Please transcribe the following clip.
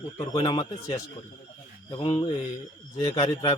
উত্তর গয়নামাতে শেষ করি। এবং এই যে গাড়ি ড্রাইভার।